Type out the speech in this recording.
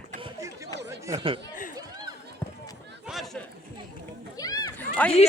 Один, Тимур, один. Дальше. Ай.